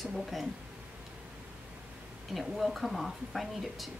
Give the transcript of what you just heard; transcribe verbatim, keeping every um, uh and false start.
Pin, and it will come off if I need it to.